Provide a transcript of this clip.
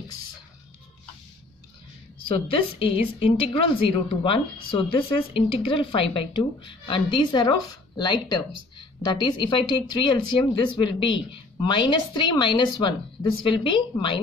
So this is integral 0 to 1. So this is integral 5 by 2, and these are of like terms. That is, if I take 3 LCM, this will be minus 3 minus 1. This will be minus.